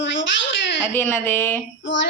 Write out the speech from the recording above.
அது என்னது?